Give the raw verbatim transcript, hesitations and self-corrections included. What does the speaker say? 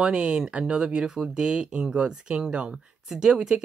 Morning, another beautiful day in God's kingdom. Today we take